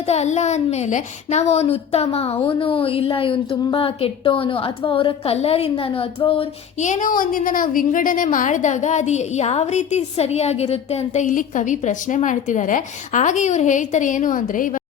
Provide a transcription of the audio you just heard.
ಅಲ್ಲ ಅಂದಮೇಲೆ ನಾವು ಅವನು ಉತ್ತಮ, ಅವನು ಇಲ್ಲ, ಇವನು ತುಂಬ ಕೆಟ್ಟೋನು, ಅಥವಾ ಅವರ ಕಲರಿಂದನೋ ಅಥವಾ ಅವ್ರು ಏನೋ ಒಂದಿಂದ ನಾವು ವಿಂಗಡಣೆ ಮಾಡಿದಾಗ ಅದು ಯಾವ ರೀತಿ ಸರಿಯಾಗಿರುತ್ತೆ ಅಂತ ಇಲ್ಲಿ ಕವಿ ಪ್ರಶ್ನೆ ಮಾಡ್ತಿದ್ದಾರೆ. ಹಾಗೆ ಇವ್ರು ಹೇಳ್ತಾರೆ ಏನು ಅಂದರೆ, ಇವಾಗ.